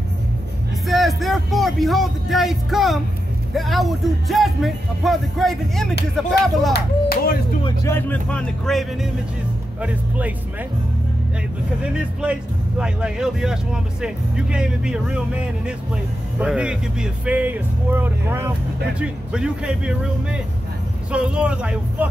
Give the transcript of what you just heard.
It says, therefore, behold, the days come that I will do judgment upon the graven images of Babylon. Lord is doing judgment upon the graven images of this place, man. Hey, because in this place, like Elder Yashwamba said, you can't even be a real man in this place. But nigga can be a fairy, a squirrel, the ground. But you can't be a real man. So the Lord's like, fuck.